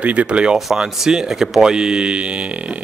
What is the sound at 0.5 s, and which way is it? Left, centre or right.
Speech, centre.